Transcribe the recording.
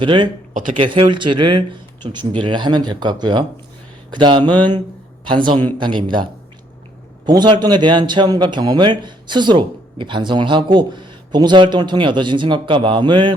들을 어떻게 세울지를 좀 준비를 하면 될 것 같고요. 그 다음은 반성 단계입니다. 봉사활동에 대한 체험과 경험을 스스로 반성을 하고 봉사활동을 통해 얻어진 생각과 마음을